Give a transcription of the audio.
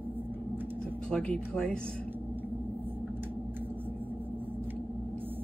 The pluggy place.